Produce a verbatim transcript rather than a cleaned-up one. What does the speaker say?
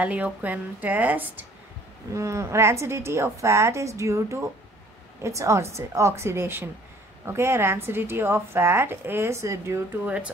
Leoquin test. Mm, rancidity of fat is due to its oxidation. Okay, rancidity of fat is due to its